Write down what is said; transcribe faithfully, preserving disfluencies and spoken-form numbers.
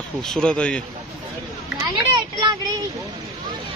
खूबसूरत है ये।